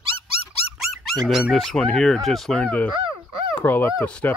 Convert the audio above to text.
And then this one here just learned to crawl up the step.